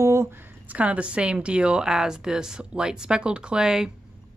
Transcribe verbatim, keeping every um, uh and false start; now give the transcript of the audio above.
It's kind of the same deal as this light speckled clay.